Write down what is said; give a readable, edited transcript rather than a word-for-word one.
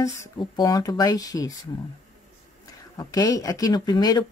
O ponto baixíssimo, ok? Aqui no primeiro